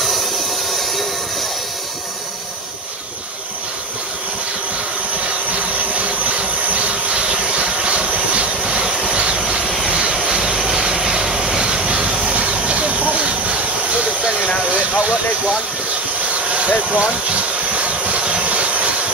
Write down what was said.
Look, it's bending out of it. Oh, look, there's one. There's one.